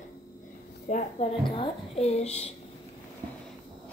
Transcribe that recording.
That I got is.